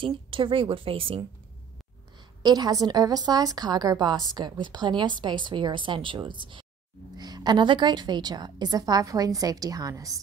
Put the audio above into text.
To rearward facing. It has an oversized cargo basket with plenty of space for your essentials. Another great feature is a 5-point safety harness.